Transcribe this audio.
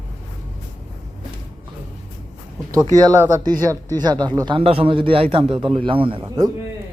তো কি এলা ওটা টি শার্ট আসলো, ঠান্ডার সময় যদি আইতাম তো ওটা লইলাম মনে।